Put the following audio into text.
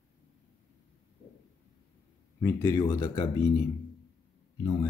O interior da cabine não